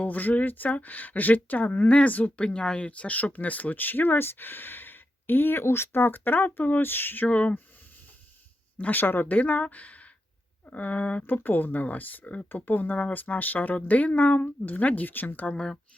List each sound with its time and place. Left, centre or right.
0.0 s speech: left
7.3 s speech: left
8.8 s speech: left
15.5 s speech: centre